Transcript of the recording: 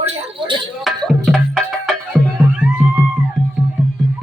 ஓடியா, ஓடியா.